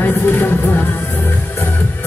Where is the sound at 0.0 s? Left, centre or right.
Left.